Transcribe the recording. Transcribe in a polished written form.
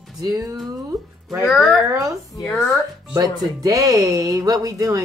Do. Right, girls? Yes. But today, what we doing?